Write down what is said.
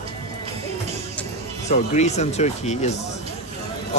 So Greece and Turkey is